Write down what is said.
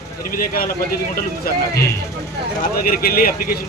8 ఎకరాల 18 గుంటలు ఉంది సార్ నాకు. సార్ దగ్గరికి వెళ్ళి అప్లికేషన్.